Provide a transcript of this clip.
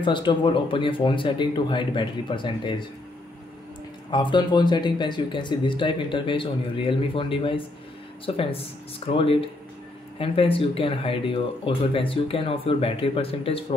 First of all, open your phone setting to hide battery percentage. After on phone setting, friends, you can see this type interface on your Realme phone device. So friends, scroll it and friends, you can hide your, also friends, you can off your battery percentage.